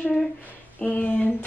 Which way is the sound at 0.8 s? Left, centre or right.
Left.